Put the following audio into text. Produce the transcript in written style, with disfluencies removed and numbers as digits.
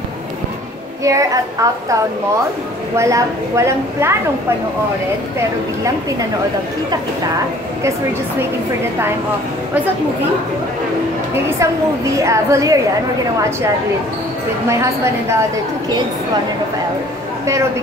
Here at Uptown Mall, walang planong panoorin, pero biglang pinanood ang Kita Kita because we're just waiting for the time of, what's that movie? Yung isang movie, Valerian, we're gonna watch that with my husband and the other two kids, Juan and Rafael. Pero